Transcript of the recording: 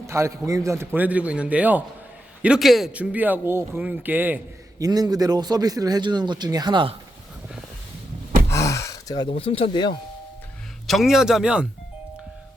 다 이렇게 고객님들한테 보내드리고 있는데요. 이렇게 준비하고 고객님께 있는 그대로 서비스를 해주는 것 중에 하나. 제가 너무 숨찬데요. 정리하자면.